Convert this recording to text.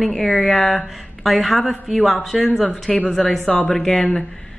Area. I have a few options of tables that I saw, but again,